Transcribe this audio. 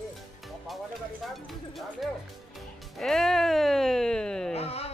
เออ